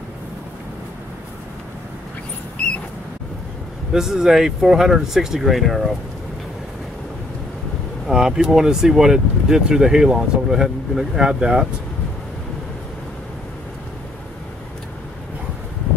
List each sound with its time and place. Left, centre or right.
3.9 s speech: centre
8.1 s speech: centre